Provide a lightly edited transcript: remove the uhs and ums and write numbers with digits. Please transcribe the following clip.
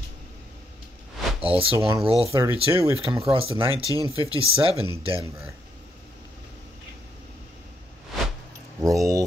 Also on roll 32, we've come across the 1957 Denver. Roll